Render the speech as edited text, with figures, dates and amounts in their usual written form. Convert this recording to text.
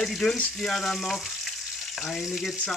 Die dünsten ja dann noch einige Zeit.